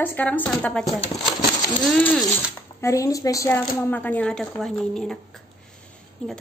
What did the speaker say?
Sekarang santap aja. Hari ini spesial aku mau makan yang ada kuahnya ini enak. Ini.